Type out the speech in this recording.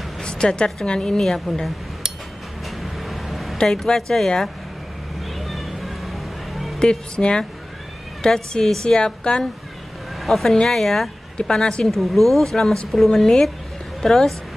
Sejajar dengan ini ya Bunda. Udah itu aja ya tipsnya. Udah disiapkan ovennya ya, dipanasin dulu selama 10 menit, terus.